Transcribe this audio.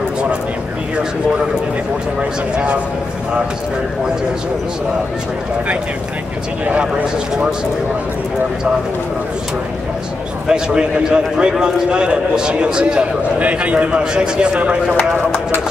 We want to be here, support them in any 14 race they have, because it's very important to us for this race back. Thank you. Thank you. Continue to have races for us, and we want to be here every time and put on a good show for you guys. Thanks for being here tonight. Great run tonight, and we'll see you in September. Hey, how you very much. Thanks again for everybody coming out. Hope you enjoyed the